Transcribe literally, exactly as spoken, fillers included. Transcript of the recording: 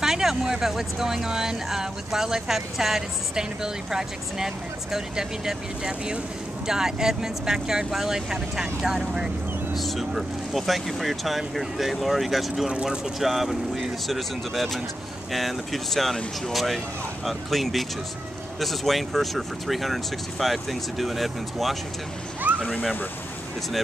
Find out more about what's going on uh, with wildlife habitat and sustainability projects in Edmonds. Go to w w w dot Edmonds backyard wildlife habitat dot org. Super. Well, thank you for your time here today, Laura. You guys are doing a wonderful job, and we, the citizens of Edmonds and the Puget Sound, enjoy uh, clean beaches. This is Wayne Purser for three hundred sixty-five Things to Do in Edmonds, Washington. And remember, it's an